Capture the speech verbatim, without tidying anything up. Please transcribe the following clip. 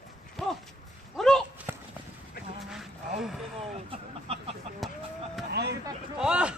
어, 바로! 아!